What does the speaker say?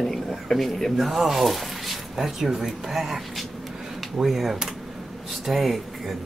Anymore. I mean, No, that's usually packed. We have steak and